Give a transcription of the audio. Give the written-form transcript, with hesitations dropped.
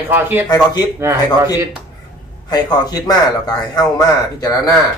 ข้อคิด ให้ข้อคิด ให้ข้อคิด ให้ข้อคิดมาแล้วก็ให้เฮามาพิจารณา